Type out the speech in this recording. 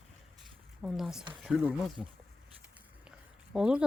Ondan sonra. Şöyle olmaz mı? Olur da.